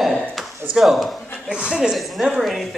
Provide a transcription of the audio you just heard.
Let's go. Like, the thing is, it's never anything.